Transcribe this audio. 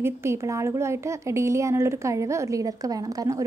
With people, ആളുകളുമായിട്ട് deal ചെയ്യാനുള്ളൊരു കഴിവ് ഒരു ലീഡർക്ക് വേണം. കാരണം.